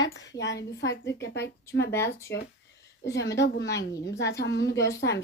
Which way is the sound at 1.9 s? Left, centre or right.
Centre.